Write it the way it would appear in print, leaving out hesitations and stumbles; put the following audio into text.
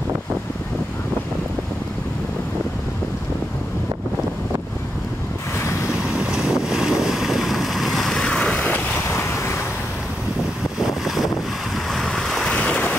(no speech)